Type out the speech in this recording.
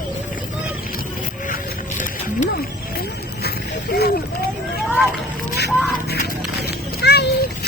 Hi.